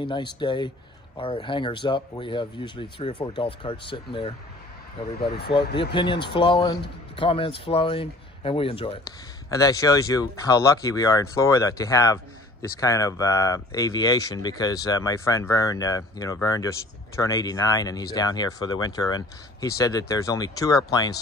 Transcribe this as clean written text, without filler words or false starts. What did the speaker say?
Nice day, our hangar's up. We have usually 3 or 4 golf carts sitting there. Everybody float, the opinions flowing, the comments flowing, and we enjoy it. And that shows you how lucky we are in Florida to have this kind of aviation, because my friend Vern, you know, Vern just turned 89 and he's down here for the winter, and he said that there's only 2 airplanes.